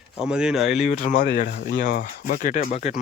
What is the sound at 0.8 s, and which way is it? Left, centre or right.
Speech, left.